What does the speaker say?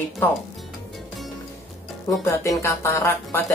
Top. Ngobatin katarak pada.